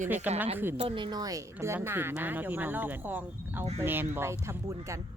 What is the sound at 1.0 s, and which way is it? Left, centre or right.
Speech, right.